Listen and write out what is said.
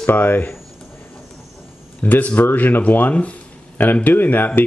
By this version of 1, and I'm doing that